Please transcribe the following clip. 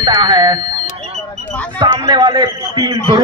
है सामने वाले टीम।